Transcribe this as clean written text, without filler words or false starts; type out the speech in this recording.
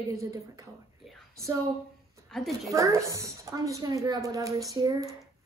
Is a different color. Yeah. So I have the first, I'm just gonna grab whatever's here.